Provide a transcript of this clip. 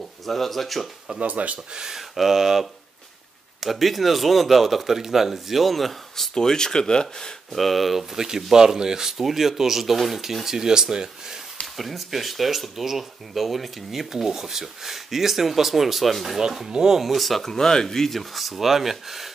Зачет однозначно. Обеденная зона, да, вот так вот оригинально сделана, стоечка, да, вот такие барные стулья тоже довольно-таки интересные. В принципе, я считаю, что тоже довольно-таки неплохо все. И если мы посмотрим с вами в окно, мы с окна видим с вами